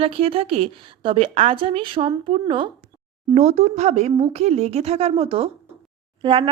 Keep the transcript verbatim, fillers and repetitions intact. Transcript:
খেয়ে থাকি, তবে আজ আমি সম্পূর্ণ নতুনভাবে মুখে লেগে থাকার মতো রান্না।